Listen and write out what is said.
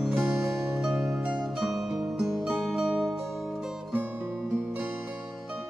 (no speech)